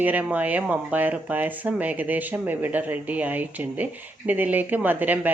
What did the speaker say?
രുചികരമായ മമ്പയർ പായസം ഏകദേശം ഇവിടെ റെഡി ആയിട്ടുണ്ട്. ഇനി ഇതിലേക്ക് മധുരം